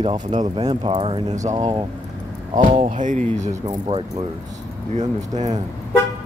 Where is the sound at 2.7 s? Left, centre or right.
Right.